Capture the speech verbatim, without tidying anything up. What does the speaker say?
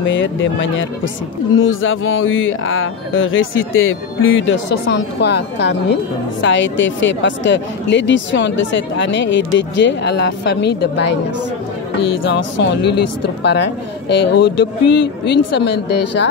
Meilleure des manières possibles. Nous avons eu à réciter plus de soixante-trois kamil. Ça a été fait parce que l'édition de cette année est dédiée à la famille de Baye Niass. Ils en sont l'illustre parrain. Et depuis une semaine déjà,